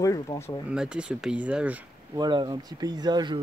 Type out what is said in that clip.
Je pense, ouais. Matez ce paysage. Voilà, un petit paysage.